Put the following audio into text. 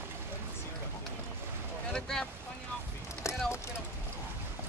Gotta grab one, y'all. I gotta open them.